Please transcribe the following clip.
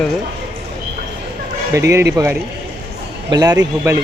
ಅದು ಬೆಟಗೇರಿ ಡಿಪೋ ಗಾಡಿ, ಬಳ್ಳಾರಿ ಹುಬ್ಬಳ್ಳಿ.